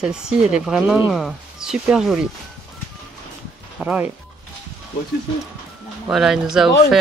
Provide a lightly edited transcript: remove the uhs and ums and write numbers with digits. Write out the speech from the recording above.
Celle-ci, elle est vraiment super jolie. Voilà, il nous a offert.